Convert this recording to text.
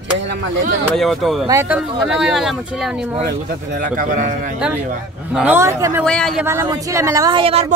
La maleta. No la llevo toda. Vaya, toma, yo me voy a llevar la mochila, ni modo. No le gusta tener la cámara ahí arriba. No, es que me voy a llevar la mochila, me la vas a llevar vos.